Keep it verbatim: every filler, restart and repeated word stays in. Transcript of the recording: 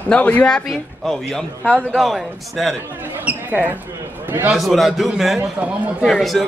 No, but you happy? Oh yeah, I'm. How's it going? Oh, ecstatic. Okay. That's what I do, man. Every single.